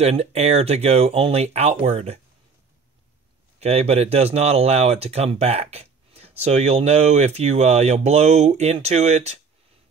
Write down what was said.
The air to go only outward. Okay, but it does not allow it to come back. So you'll know if you blow into it.